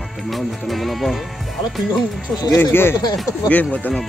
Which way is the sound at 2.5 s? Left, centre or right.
Left.